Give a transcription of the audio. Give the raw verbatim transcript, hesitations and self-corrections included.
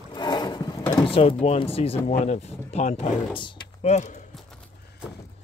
Episode one, season one of Pond Pirates. Well,